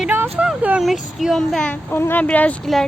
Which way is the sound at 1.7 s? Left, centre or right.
Left.